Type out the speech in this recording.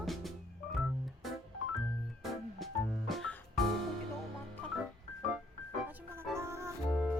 고기 너무 많다. 아줌마 간다.